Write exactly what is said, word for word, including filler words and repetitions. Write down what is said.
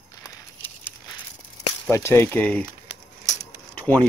If I take a twenty.